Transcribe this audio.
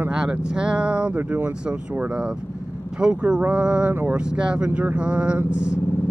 Out of town, they're doing some sort of poker run or scavenger hunts.